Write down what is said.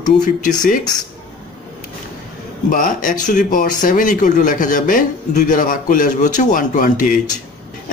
256 বা x to the power 7 equal to লেখা যাবে, 2 দ্বারা ভাগ করলে আসবে হচ্ছে 128।